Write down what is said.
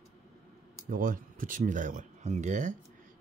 요걸 붙입니다. 요걸 한 개.